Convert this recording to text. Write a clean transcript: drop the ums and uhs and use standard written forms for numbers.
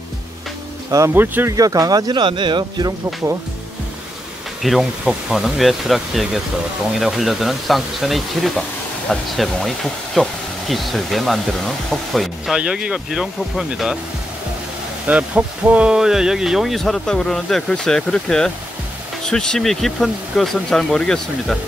아, 물줄기가 강하지는 않네요. 비룡폭포. 비룡폭포는 외설악 지역에서 동해로 흘러드는 쌍천의 지류가 사채봉의 북쪽 기슭에 만들어놓은 폭포입니다. 자, 여기가 비룡폭포입니다. 폭포에 여기 용이 살았다고 그러는데 글쎄 그렇게 수심이 깊은 것은 잘 모르겠습니다.